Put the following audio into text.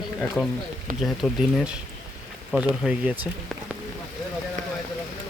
এখন যেহেতু দিনের ফজর হয়ে গিয়েছে।